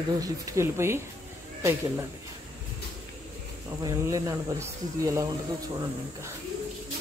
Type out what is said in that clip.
ఏదో లిఫ్ట్కి వెళ్ళిపోయి పైకి వెళ్ళాలి. పాపం వెళ్ళలేని వాళ్ళ పరిస్థితి ఎలా ఉంటుందో చూడండి. ఇంకా.